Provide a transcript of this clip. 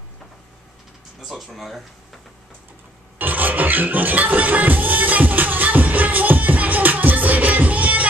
This looks familiar.